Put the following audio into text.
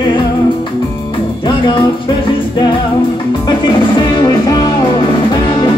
Dug our treasures down, but can you still recall?